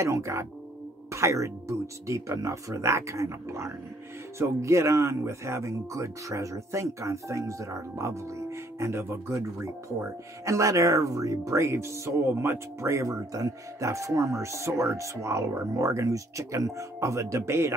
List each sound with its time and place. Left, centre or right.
0.0 s speech: right